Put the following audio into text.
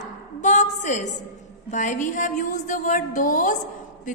boxes. Why we have used the word those?